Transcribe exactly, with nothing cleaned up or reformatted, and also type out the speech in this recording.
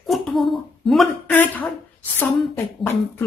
គួតមកមិនអាចហើយ សំតែបាញ់។